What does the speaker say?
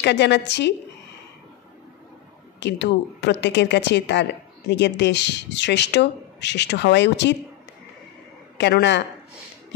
জানাচ্ছি, কিন্তু প্রত্যেকের কাছে তার নিজের দেশ শ্রেষ্ঠ, শ্রেষ্ঠ হওয়াই উচিত। কেননা।